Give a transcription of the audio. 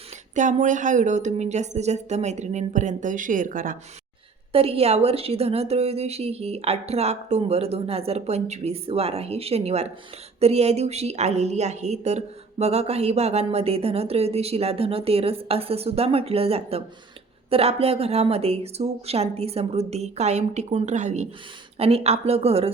त्यामुळे हा व्हिडिओ तुम्ही जास्तीत जास्त मैत्रिणींपर्यंत शेअर करा. तर यावर्षी धनत्रयोदशी ही 18 ऑक्टोंबर 2025, वार आहे शनिवार, तर या दिवशी आलेली आहे. तर बघा, काही भागांमध्ये धनत्रयोदशीला धनतेरस असं सुद्धा म्हटलं जातं. तर आपल्या घरामध्ये सुख, शांती, समृद्धी कायम टिकून राहावी आणि आपलं घर